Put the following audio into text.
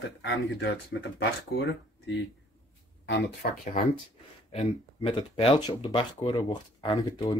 Altijd aangeduid met de barcode die aan het vakje hangt. En met het pijltje op de barcode wordt aangetoond.